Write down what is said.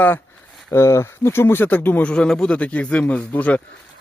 Ну, чомусь я так думаю, що вже не буде таких зим з дуже.